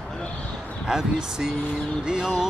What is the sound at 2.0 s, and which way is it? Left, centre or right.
Music, centre.